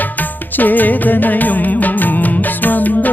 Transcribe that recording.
ചേതനയും.